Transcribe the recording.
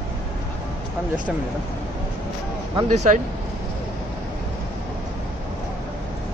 Ma'am, just a minute. Ma'am, this side.